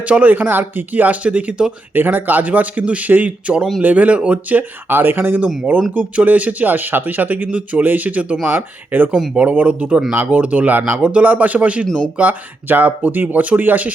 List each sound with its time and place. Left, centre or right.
0.1 s speech: right
2.0 s speech: right
5.2 s speech: right
9.3 s speech: right
12.3 s speech: right